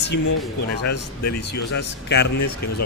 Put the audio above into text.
Con esas deliciosas carnes que nos